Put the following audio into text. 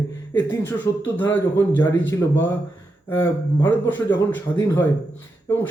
এই 370 ধারা যখন জারি ছিল বা ভারতবর্ষ যখন স্বাধীন হয় এবং